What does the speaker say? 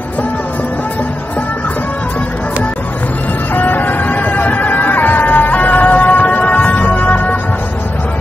(no speech)